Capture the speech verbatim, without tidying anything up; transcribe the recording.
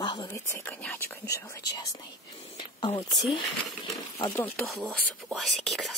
Вибагливий цей конячка, він вже величезний. А оці одонтоглосум, ось які.